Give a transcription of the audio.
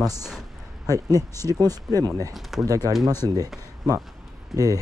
ます。はいね、シリコンスプレーもね、これだけありますんで、まあ、